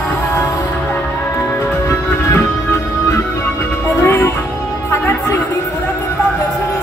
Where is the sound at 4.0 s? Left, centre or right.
Left.